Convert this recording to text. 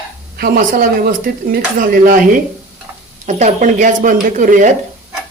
हा मसाला व्यवस्थित मिक्स झालेला आहे. आता आपण गॅस बंद करूयात.